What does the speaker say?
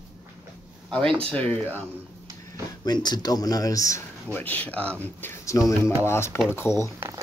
I went to Domino's, which is normally my last port of call.